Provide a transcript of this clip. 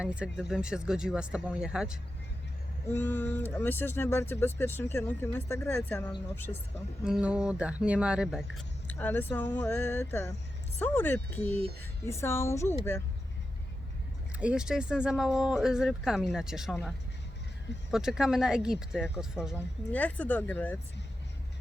Granicę, gdybym się zgodziła z tobą jechać? Myślę, że najbardziej bezpiecznym kierunkiem jest ta Grecja, no mimo wszystko. Nuda, nie ma rybek. Ale są te. Są rybki i są żółwie. I jeszcze jestem za mało z rybkami nacieszona. Poczekamy na Egipty, jak otworzą. Ja chcę do Grecji.